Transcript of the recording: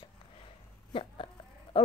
No,